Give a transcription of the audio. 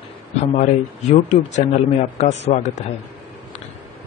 हमारे YouTube channel में आपका स्वागत है।